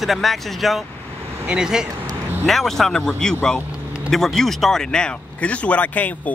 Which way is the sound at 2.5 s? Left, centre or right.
Centre.